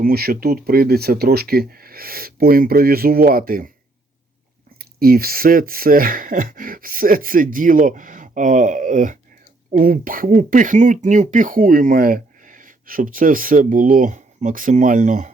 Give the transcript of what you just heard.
Тому що тут прийдеться трошки поімпровізувати. І все це діло упихнуть невпихуємое, щоб це все було максимально.